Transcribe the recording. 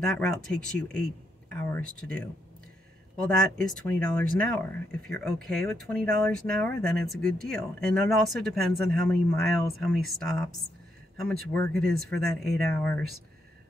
That route takes you 8 hours to do. Well, that is $20 an hour. If you're okay with $20 an hour, then it's a good deal. And it also depends on how many miles, how many stops, how much work it is for that 8 hours.